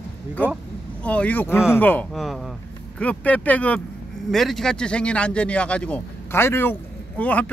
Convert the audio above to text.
이거? 이거 굵은 거. 그 빼빼 그 메리치 같이 생긴 안전이 와가지고 가위로 요 한.